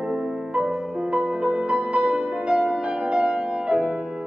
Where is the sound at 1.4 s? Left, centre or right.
Right.